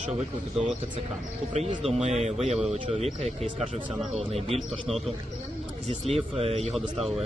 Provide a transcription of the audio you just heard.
Виклик до ТЦК. По приїзду ми виявили чоловіка, який скаржився на головний біль, тошноту. Зі слів, його доставили.